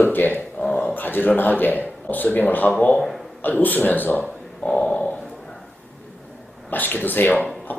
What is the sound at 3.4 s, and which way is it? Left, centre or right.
Speech, left.